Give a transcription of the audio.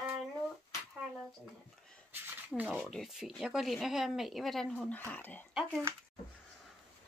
Og nu har jeg lavet den her. Nå, det er fint. Jeg går lige ind og hører med, hvordan hun har det. Okay.